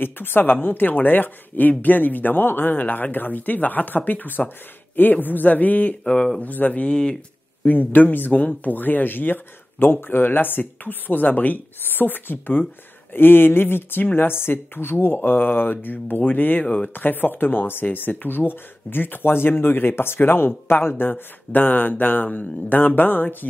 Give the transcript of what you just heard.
Et tout ça va monter en l'air et bien évidemment, hein, la gravité va rattraper tout ça. Et vous avez une demi-seconde pour réagir. Donc là, c'est tous aux abris, sauf qui peut. Et les victimes, là, c'est toujours du brûlé très fortement. Hein. C'est toujours du troisième degré. Parce que là, on parle d'un bain, hein, qui